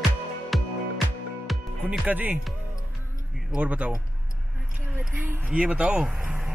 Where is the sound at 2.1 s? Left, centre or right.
Right.